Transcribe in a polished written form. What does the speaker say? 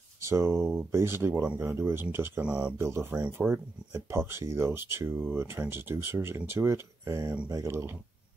So basically what I'm going to do is I'm just going to build a frame for it, epoxy those two transducers into it, and make a little